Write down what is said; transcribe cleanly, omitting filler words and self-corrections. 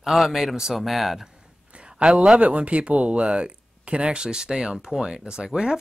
Oh, it made him so mad. I love it when people can actually stay on point. It's like, we have